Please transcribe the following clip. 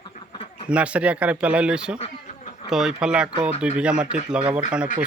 Nursery আকাৰে পেলাই লৈছোঁ। তো এইফালে আকৌ 2 বিঘা মাটিত লগাবৰ কাৰণে।